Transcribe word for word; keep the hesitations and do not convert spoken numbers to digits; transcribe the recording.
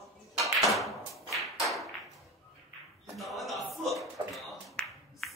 一打打四。